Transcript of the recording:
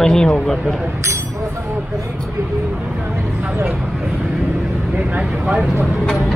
नहीं होगा फिर।